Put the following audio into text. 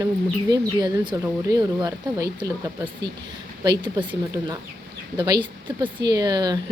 முடியவே முடியாதுன்னு சொல்கிற ஒரே ஒரு வார்த்தை வயிற்றுல இருக்க பசி, வயிற்று பசி மட்டும்தான். இந்த வயிற்று பசியை.